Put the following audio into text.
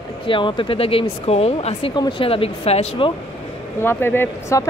Aqui é um app da Gamescom, assim como tinha da Big Festival. Um app só